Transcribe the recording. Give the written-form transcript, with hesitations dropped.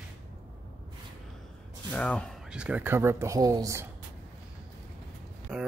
Now, I just got to cover up the holes. All